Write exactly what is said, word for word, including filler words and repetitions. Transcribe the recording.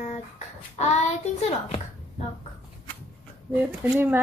I think so rock. Rock. Any.